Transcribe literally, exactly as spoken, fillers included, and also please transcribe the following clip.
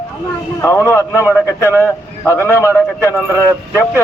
ಅವನು ಅದನ್ನ ಮಾಡಕತ್ತೇನ, ಅದನ್ನ ಮಾಡಕತ್ತೇನ ಅಂದ್ರ ತೆಪ್ಪ.